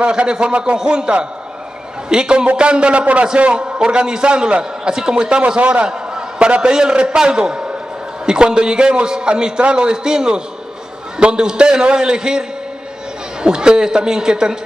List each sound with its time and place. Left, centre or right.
0.0 s a man's voice: right
5.9 s a sound: centre
6.6 s a man's voice: centre